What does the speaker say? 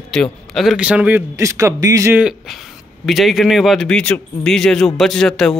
हो। अगर किसान भाई इसका बीज बिजाई करने के बाद बीज है जो बच जाता है।